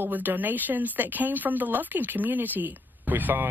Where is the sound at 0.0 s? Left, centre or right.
Right.